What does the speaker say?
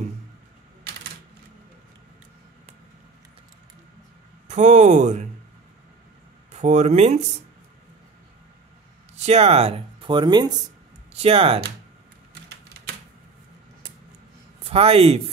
4. 4 means 4. 4 means 4. 5.